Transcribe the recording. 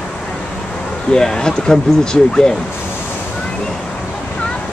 Yeah, I have to come visit you again. Yeah.